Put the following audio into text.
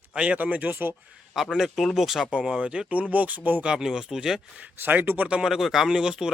અહીંયા તમે જોશો, આપણને એક ટૂલ બોક્સ આપવામાં આવે છે. ટૂલ બોક્સ બહુ કામની વસ્તુ છે. સાઇટ ઉપર તમારે કોઈ કામની વસ્તુ.